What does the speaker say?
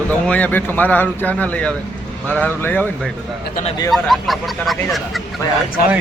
તો હું અહીંયા બેઠો, મારા હારું ચા ના લઈ આવે? મારા હારું લઈ આવે ને ભાઈ તો તારા. તને બે વાર આટલા પડકારા કર્યા હતા ભાઈ, હાલ ચા.